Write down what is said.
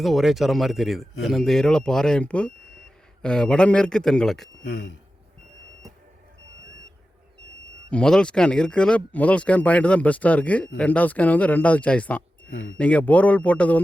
ஒரே சரம் மாதிரி தெரியுது. ஏன்னா இந்த ஏரியாவில் பாறை அமைப்பு வடமேற்கு தென்கிழக்கு. முதல் ஸ்கேன் இருக்கிறதுல முதல் ஸ்கேன் பாயிண்ட் தான் பெஸ்ட்டாக இருக்குது. ரெண்டாவது ஸ்கேன் வந்து ரெண்டாவது சாய்ஸ் தான். நீங்கள் போர்வெல் போட்டது வந்து.